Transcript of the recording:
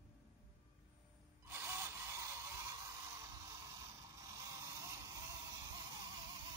(no speech)